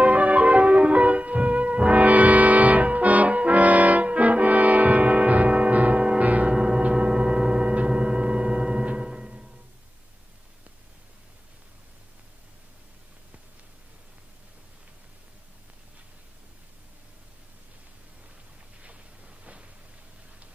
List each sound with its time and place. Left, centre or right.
0.0 s music: right
6.5 s gong: centre
8.9 s music: centre
18.8 s a sound: right